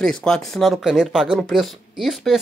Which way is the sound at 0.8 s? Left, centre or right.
Centre.